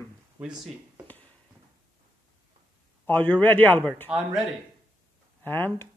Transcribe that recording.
We'll see. Are you ready, Albert? I'm ready. And?